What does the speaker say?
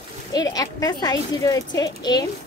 এর একটা সাইজ রয়েছে এম।